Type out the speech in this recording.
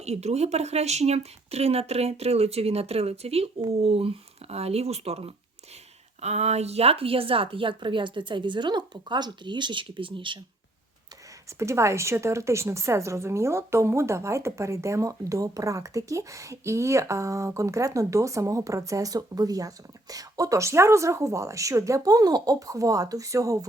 І друге перехрещення 3 на 3, 3 лицьові на 3 лицьові у ліву сторону. Як в'язати, як пров'язати цей візерунок, покажу трішечки пізніше. Сподіваюся, що теоретично все зрозуміло, тому давайте перейдемо до практики і конкретно до самого процесу вив'язування. Отож, я розрахувала, що для повного обхвату всього